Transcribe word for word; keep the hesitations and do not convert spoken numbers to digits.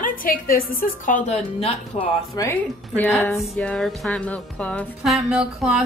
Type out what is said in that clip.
I'm gonna take this. This is called a nut cloth, right? For nuts? yeah, Yeah, or plant milk cloth. Plant milk cloth.